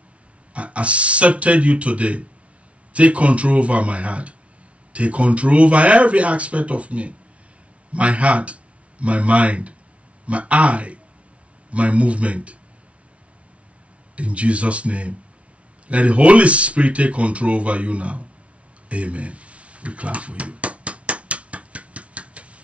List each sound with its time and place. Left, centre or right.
0.5 s speech: right
14.1 s speech: right
18.9 s a sound: right